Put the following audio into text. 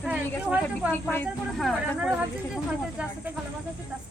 নিয়ে গেছে, হয়তো বিক্রি করে পাচার করে দিতে পারে। আপনারা ভাবছেন যে হয়তো যার সাথে ভালোবাসা আছে তার।